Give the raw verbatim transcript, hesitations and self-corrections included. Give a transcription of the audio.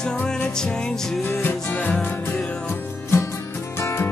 So many changes round here.